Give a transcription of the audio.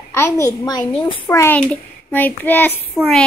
I made my new friend, my best friend.